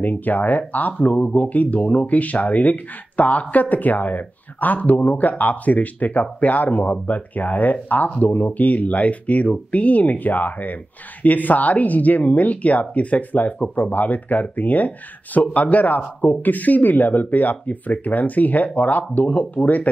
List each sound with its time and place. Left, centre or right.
0.0 s speech: left